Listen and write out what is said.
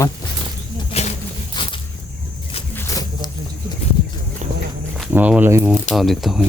Mawawala yung mga tao dito.